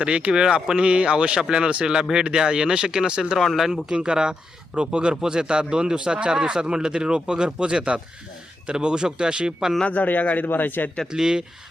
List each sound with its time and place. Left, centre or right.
0.0 s a man's voice: right
3.3 s speech: centre
3.8 s a man's voice: right
9.8 s speech: left
11.1 s speech: centre